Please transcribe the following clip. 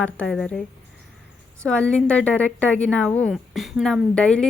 ಮಾರ್ತಾ ಇದ್ದಾರೆ. ಸೊ ಅಲ್ಲಿಂದ ಡೈರೆಕ್ಟಾಗಿ ನಾವು ನಮ್ಮ ಡೈಲಿ.